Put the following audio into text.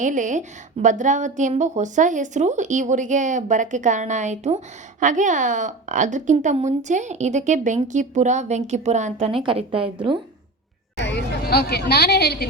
ಮೇಲೆ ಭದ್ರಾವತಿ ಎಂಬ ಹೊಸ ಹೆಸರು ಈ ಊರಿಗೆ ಬರೋಕ್ಕೆ ಕಾರಣ ಆಯಿತು. ಹಾಗೆ ಅದಕ್ಕಿಂತ ಮುಂಚೆ ಇದಕ್ಕೆ ಬೆಂಕಿಪುರ, ವೆಂಕಿಪುರ ಅಂತಲೇ ಕರಿತಾಯಿದ್ರು. ಓಕೆ, ನಾನೇ ಹೇಳ್ತೀನಿ.